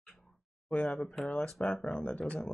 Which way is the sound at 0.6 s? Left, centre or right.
Left.